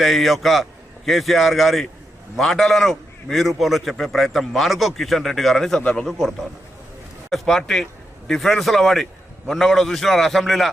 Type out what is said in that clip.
ఈ యొక్క కేసీఆర్ గారి మాటలను మీ రూపంలో చెప్పే ప్రయత్నం మానుకో కిషన్ రెడ్డి గారని సందర్భంగా కోరుతా ఉన్నాను. పార్టీ డిఫెన్స్లో వాడి మొన్న కూడా చూసినారు అసెంబ్లీలో.